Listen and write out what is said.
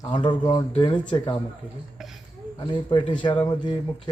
Underground ड्रेनेजचे कामं केले आणि पैठण शहरामध्ये मुख्य.